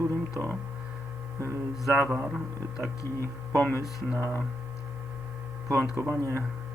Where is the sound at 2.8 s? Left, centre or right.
Right.